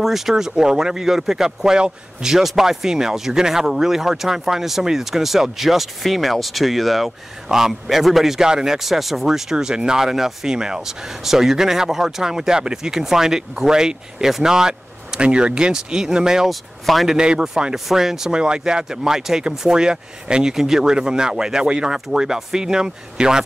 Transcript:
Roosters, or whenever you go to pick up quail, just buy females. You're going to have a really hard time finding somebody that's going to sell just females to you, though. Everybody's got an excess of roosters and not enough females. So you're going to have a hard time with that, but if you can find it, great. If not, and you're against eating the males, find a neighbor, find a friend, somebody like that that might take them for you, and you can get rid of them that way. That way you don't have to worry about feeding them. You don't have